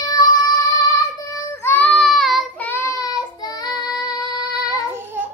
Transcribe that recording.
What the Lord has done.